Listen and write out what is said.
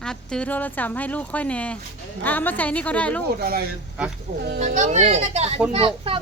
อ่ะถือโทรศัพท์ให้ลูกค่อยแน่อ่ะเอามาใส่นี่ก็ได้ลูก พูดอะไร โอ้โห มันก็มาแล้วก็ คนบอก ฝาก